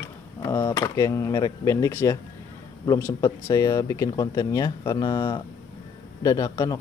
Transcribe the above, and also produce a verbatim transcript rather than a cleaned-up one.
Uh, pakai yang merek Bendix ya. Belum sempat saya bikin kontennya karena dadakan.